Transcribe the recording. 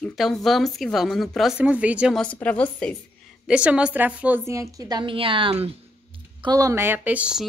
Então, vamos que vamos. No próximo vídeo eu mostro pra vocês. Deixa eu mostrar a florzinha aqui da minha colomeia peixinho.